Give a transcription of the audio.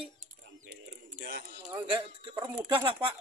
Enggak permudah lah, Pak.